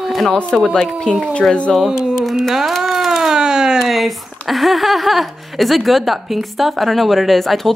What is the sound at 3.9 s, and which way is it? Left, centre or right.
Speech, centre.